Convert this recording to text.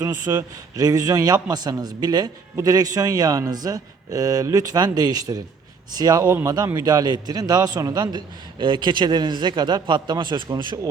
Konusu revizyon yapmasanız bile bu direksiyon yağınızı lütfen değiştirin. Siyah olmadan müdahale ettirin. Daha sonradan keçelerinize kadar patlama söz konusu.